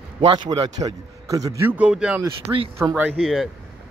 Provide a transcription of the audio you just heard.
Watch what I tell you. Because if you go down the street from right here at